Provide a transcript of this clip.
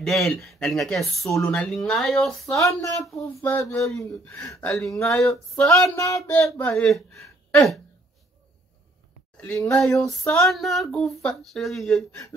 Fidèle, nalingaki ya solo, nalinga yo sana kufa, nalinga yo sana beba ye, eh. Nalinga yo sana kufa, chérie.